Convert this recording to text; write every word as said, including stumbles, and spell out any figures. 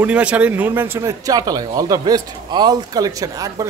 Purnima sari Noor ম্যানশনের চারতলায়। All the best, all collection একবারে।